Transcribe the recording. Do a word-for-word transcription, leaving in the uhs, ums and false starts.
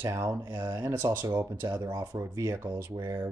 Town, uh, and it's also open to other off-road vehicles where